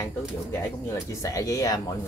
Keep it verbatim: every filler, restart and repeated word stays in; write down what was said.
Tưới dưỡng rễ cũng như là chia sẻ với mọi người.